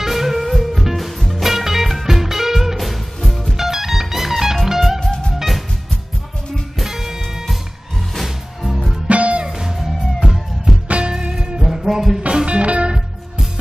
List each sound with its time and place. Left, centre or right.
0.0 s music: centre
3.2 s music: centre
3.5 s music: centre
6.8 s music: centre
8.1 s music: centre
9.0 s music: right
9.5 s music: right
9.8 s music: centre
10.7 s music: right
11.6 s music: centre
12.4 s music: right